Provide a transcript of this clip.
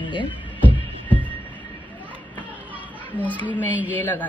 Mostly मैं ये लगा।